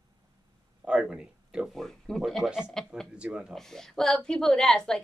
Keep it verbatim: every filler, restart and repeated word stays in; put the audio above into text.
All right, Winnie, go for it. What question? What did you want to talk about? Well, people would ask, like,